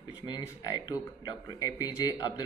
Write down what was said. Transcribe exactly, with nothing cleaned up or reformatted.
Which means I took Doctor A P J Abdul.